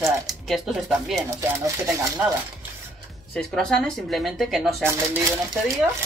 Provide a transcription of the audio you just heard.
Sea, que estos están bien, o sea, no es que tengan nada. 6 croissants, simplemente que no se han vendido en este día.